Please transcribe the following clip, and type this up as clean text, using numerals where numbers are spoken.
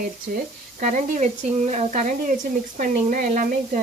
ஆயிடுச்சு. கரண்டி வச்சு மிக்ஸ் பண்ணிங்கன்னா எல்லாமே.